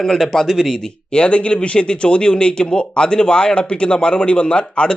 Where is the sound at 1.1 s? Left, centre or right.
Left.